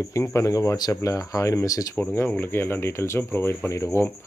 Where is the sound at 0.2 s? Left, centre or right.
Left.